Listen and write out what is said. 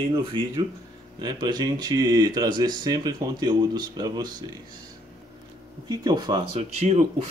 No vídeo, né, pra gente trazer sempre conteúdos para vocês. O que que eu faço? Eu tiro o